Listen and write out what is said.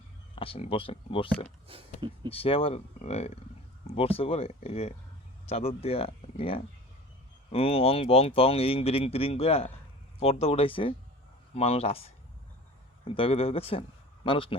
আসেন বসেন, বসছে। সে আবার বসছে পরে এই যে চাদর দিয়া নিয়ে অং বং তং ইং বিরিং তিরিং কইয়া পর্দা উঠাইছে, মানুষ আছে। কিন্তু দেখছেন মানুষ নাই।